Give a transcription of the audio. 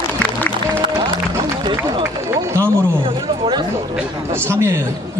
다음으로 3회.